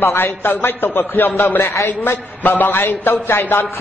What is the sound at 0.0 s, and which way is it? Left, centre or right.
Speech, left.